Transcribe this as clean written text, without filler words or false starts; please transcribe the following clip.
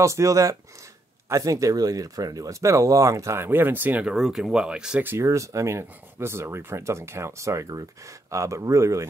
Else feel that? I think they really need to print a new one. It's been a long time. We haven't seen a Garruk in, what, like 6 years? I mean, this is a reprint. Doesn't count. Sorry, Garruk. But really, really